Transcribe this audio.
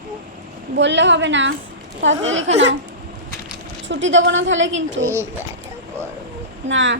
বললে হবে না, তাড়াতাড়ি লিখে নাও। ছুটি দেবো না তাহলে কিন্তু। না।